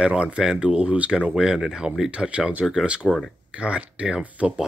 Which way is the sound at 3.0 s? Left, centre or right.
Centre.